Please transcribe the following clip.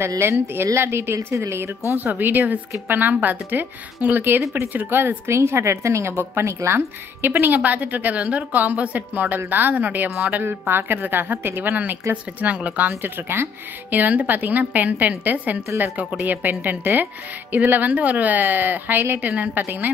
Length எல்லா டீட்டெயில்ஸும் இதில் இருக்கும். ஸோ வீடியோவை ஸ்கிப் பண்ணாமல் பார்த்துட்டு உங்களுக்கு எது பிடிச்சிருக்கோ அதை ஸ்க்ரீன்ஷாட் எடுத்து நீங்கள் புக் பண்ணிக்கலாம். இப்போ நீங்கள் பார்த்துட்டு இருக்கிறது வந்து ஒரு combo set model தான். அதனுடைய மாடல் பார்க்கறதுக்காக தெளிவாக நான் நெக்லஸ் வச்சு நான் உங்களுக்கு காமிச்சிட்ருக்கேன். இது வந்து பார்த்திங்கன்னா பென்டென்ட்டு, சென்டரில் இருக்கக்கூடிய பென்டென்ட்டு. இதில் வந்து ஒரு ஹைலைட் என்னென்னு பார்த்தீங்கன்னா,